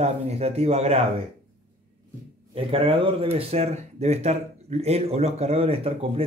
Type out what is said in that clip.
Administrativa grave. El cargador debe estar, él o los cargadores deben estar completamente.